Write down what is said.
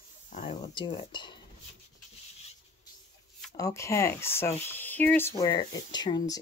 I will do it. Okay, so here's where it turns